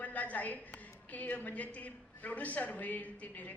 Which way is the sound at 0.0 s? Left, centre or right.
Left.